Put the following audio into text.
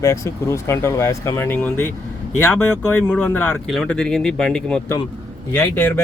Bags, cruise control, voice commanding ఉంది. 51,306 kilometre తిరిగింది. బండికి మొత్తం 8 ఎయిర్.